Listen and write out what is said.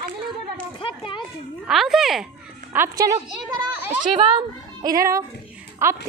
आ गए आप, चलो शिवम इधर आओ। आप।